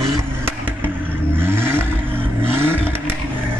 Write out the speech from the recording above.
(no speech)